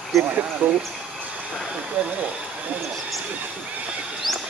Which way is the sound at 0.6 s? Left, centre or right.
Right.